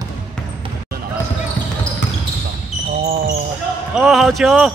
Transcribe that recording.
哦，好球！